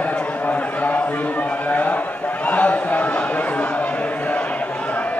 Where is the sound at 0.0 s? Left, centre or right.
Left.